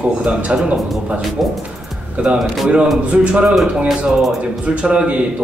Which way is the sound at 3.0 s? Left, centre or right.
Right.